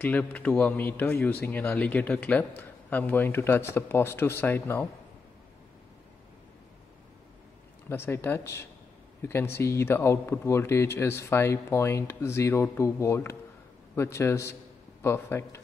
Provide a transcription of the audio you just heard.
Clipped to a meter using an alligator clip. I'm going to touch the positive side now. As I touch, you can see the output voltage is 5.02 volt, which is perfect.